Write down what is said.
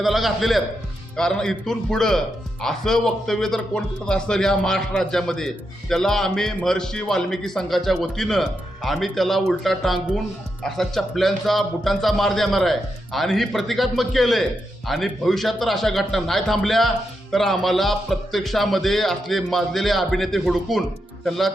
त्याला घातलेले आहेत. कारण इथून पुढं असं वक्तव्य जर कोण करत असेल ह्या महाराष्ट्र राज्यामध्ये, त्याला आम्ही महर्षी वाल्मिकी संघाच्या वतीनं आम्ही त्याला उलटा टांगून असा चपल्यांचा, बुटांचा मार देणार आहे. आणि ही प्रतिकात्मक केलंय. आणि भविष्यात तर अशा घटना नाही थांबल्या तर आम्हाला प्रत्यक्षामध्ये असले माजलेले अभिनेते हुडकून त्यांना.